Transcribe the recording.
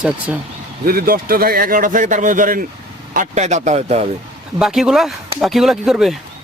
আচ্ছা। যদি 10টা থাকে, 11টা থাকে, তার মধ্যে ধরেন 8টায় দাতা হতে হবে। বাকিগুলা কি করবে?